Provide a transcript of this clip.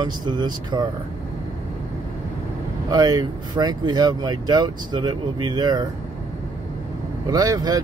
To this car. I frankly have my doubts that it will be there, but I have had